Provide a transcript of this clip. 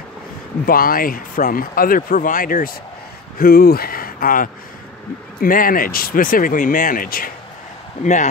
Buy from other providers who specifically manage mass.